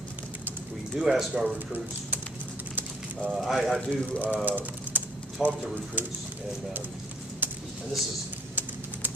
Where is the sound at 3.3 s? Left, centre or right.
Centre.